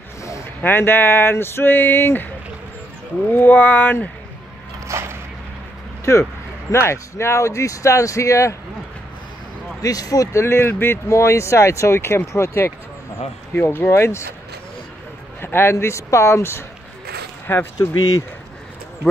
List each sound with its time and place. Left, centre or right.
0.6 s speech: left
3.3 s speech: left
4.8 s a sound: right
6.1 s speech: left
9.8 s speech: left
10.4 s speech: left
15.4 s speech: left
17.7 s speech: left